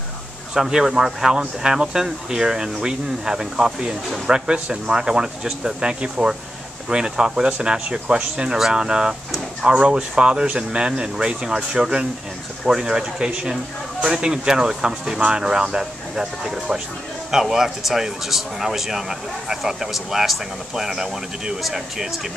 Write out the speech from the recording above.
So I'm here with Mark Hamilton here in Wheaton having coffee and some breakfast. And Mark, I wanted to just thank you for agreeing to talk with us and ask you a question around our role as fathers and men in raising our children and supporting their education, or anything in general that comes to your mind around that particular question. Oh, well, I have to tell you that just when I was young, I thought that was the last thing on the planet I wanted to do was have kids, get